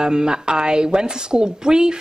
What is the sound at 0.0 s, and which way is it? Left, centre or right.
Speech, right.